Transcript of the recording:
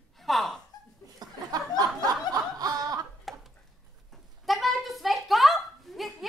Ha. Tak máme tu svedkov? Nie.